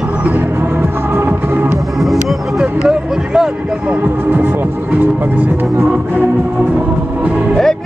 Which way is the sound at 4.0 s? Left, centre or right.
Right.